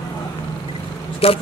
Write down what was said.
Stop.